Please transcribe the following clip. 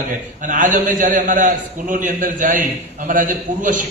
અને આજ અમે જ્યારે અમારા સ્કૂલોની અંદર જઈ, અમારા જે પૂર્વ